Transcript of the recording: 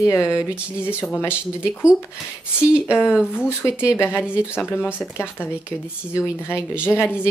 L'utiliser sur vos machines de découpe. Si vous souhaitez réaliser tout simplement cette carte avec des ciseaux et une règle, j'ai réalisé